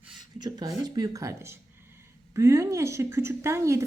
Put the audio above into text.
Küçük kardeş, büyük kardeş. Büyüğün yaşı küçükten 7